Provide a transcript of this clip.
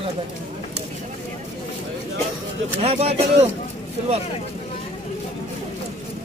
हाँ, बात करो।